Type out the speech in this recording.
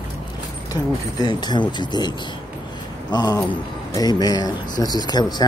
Tell me what you think. Tell me what you think. Hey man, since it's Kevin.